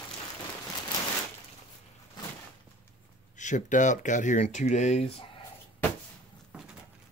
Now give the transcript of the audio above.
Shipped out, got here in 2 days.